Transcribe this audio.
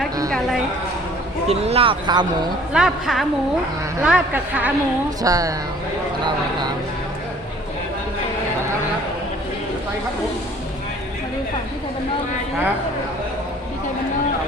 กินกับอะไร กินลาบขาหมู ลาบขาหมู อ่าฮะ ลาบกับขาหมู ใช่ครับลาบขาหมู มาดูฝั่งพี่ไทยบ้านนอกดูสิพี่ไทยบ้านนอก